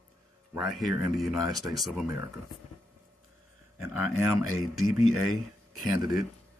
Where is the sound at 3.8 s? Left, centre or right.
Centre.